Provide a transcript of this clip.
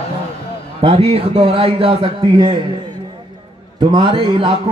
तारीख दोहराई जा सकती है। तुम्हारे इलाकों।